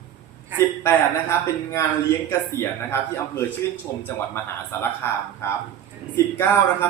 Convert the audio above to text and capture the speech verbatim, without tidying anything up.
ค่ะ สิบแปด นะครับเป็นงานเลี้ยงเกษียณนะครับ ที่อำเภอชื่นชมจังหวัดมหาสารคามครับ สิบเก้า นะครับ